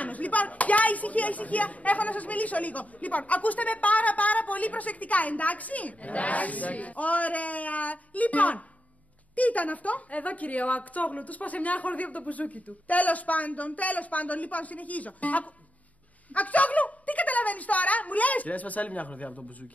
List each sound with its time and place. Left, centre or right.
0.0 s speech: left